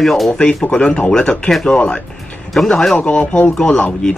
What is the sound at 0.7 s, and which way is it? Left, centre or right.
Speech, centre.